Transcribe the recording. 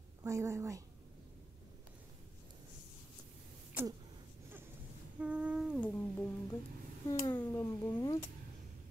Why, why, why? Boom, boom, boom. Boom, boom.